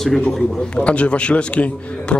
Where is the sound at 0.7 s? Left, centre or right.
Left.